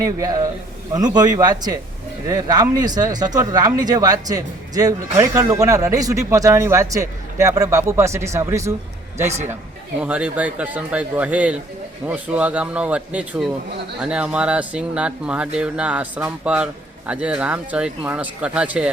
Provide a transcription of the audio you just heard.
અનુભવી વાત છે, જે રામની સચોટ રામની જે વાત છે, જે ખરેખર લોકોના હૃદય સુધી પહોંચાડવાની વાત છે, તે આપણે બાપુ પાસેથી સાંભળીશું. જય શ્રી રામ. હું હરિભાઈ કરશનભાઈ ગોહિલ, હું સુવા ગામનો વતની છું અને અમારા સિંહનાથ મહાદેવના આશ્રમ પર આજે રામચરિત માનસ કથા છે.